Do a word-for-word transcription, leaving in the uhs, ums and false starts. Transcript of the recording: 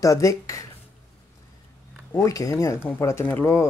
Deck. Uy, qué genial, como para tenerlo.